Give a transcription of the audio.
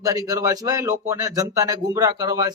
કરવા સિવાય લોકોને, જનતાને ગુમરાહ કરવા.